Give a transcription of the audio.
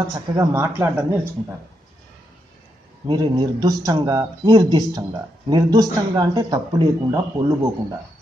చక్కగా మాట్లాడడం నేర్చుకుంటారు. మీరు నిర్దుష్టంగా, నిర్దిష్టంగా, నిర్దుష్టంగా అంటే తప్పు లేకుండా, పొల్లుపోకుండా.